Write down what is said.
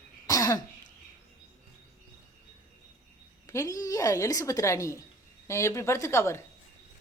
பெரிய எலிசபெத் ராணி எப்படி படுத்துருக்கா பாரு.